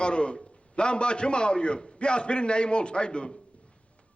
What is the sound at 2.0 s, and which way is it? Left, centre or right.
A man's voice, left.